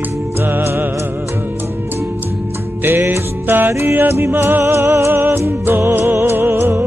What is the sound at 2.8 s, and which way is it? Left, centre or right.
Music, right.